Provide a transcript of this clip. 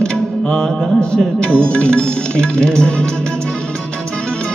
ആകാശത്തോപ്പിൻ കിന്നരൻ.